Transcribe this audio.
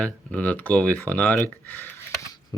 Додатковий фонарик.